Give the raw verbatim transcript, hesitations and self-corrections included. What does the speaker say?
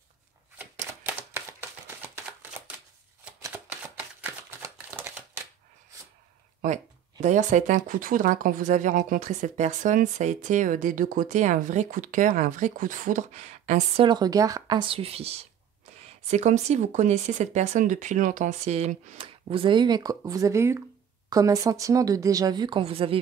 Ouais. D'ailleurs, ça a été un coup de foudre, hein, quand vous avez rencontré cette personne. Ça a été euh, des deux côtés un vrai coup de cœur, un vrai coup de foudre. Un seul regard a suffi. C'est comme si vous connaissiez cette personne depuis longtemps. C'est, vous avez eu, vous avez eu comme un sentiment de déjà-vu quand vous avez